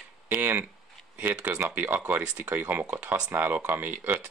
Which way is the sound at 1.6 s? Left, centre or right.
Right.